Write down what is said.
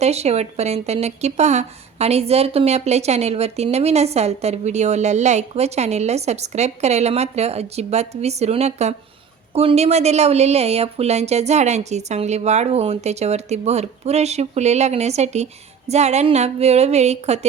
तर शेवटपर्यंत नक्की पहा आणि जर तुम्ही आपल्या चॅनेलवरती नवीन असाल तर व्हिडिओला लाईक व चॅनेलला सबस्क्राईब करायला मात्र अजिबात विसरू नका. कुंडीमध्ये लावलेल्या या फुलांच्या झाडांची चांगली वाढ होऊन त्याच्यावरती भरपूर अशी फुले लागण्यासाठी झाडांना वेळोवेळी खते.